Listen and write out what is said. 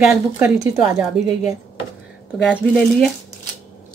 Gas book करी थी तो आज आ भी गई गैस, तो गैस भी ले ली है।